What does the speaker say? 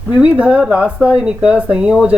ವಿವಿಧ ರಾಸಾಯನಿಕ ಸಂಯೋಜನೆ.